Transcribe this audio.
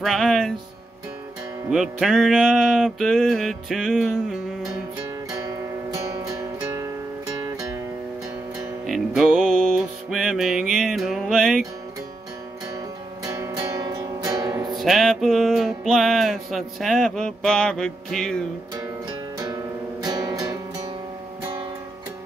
Fries. We'll turn up the tunes and go swimming in a lake. Let's have a blast, let's have a barbecue.